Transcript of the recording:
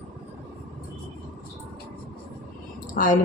Oil.